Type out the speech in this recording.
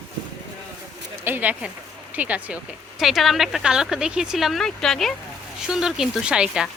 এই দেখেন, ঠিক আছে, ওকে। আচ্ছা, এটার আমরা একটা কালার দেখিয়েছিলাম না একটু আগে, সুন্দর কিন্তু শাড়িটা।